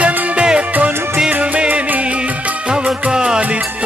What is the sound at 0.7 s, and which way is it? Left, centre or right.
Music, right.